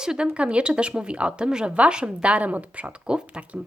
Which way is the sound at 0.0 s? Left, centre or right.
Centre.